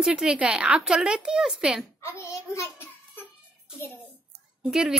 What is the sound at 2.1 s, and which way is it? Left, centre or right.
A child's voice, left.